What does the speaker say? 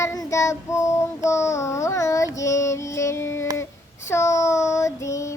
பூங்கோயிலில் சோதி.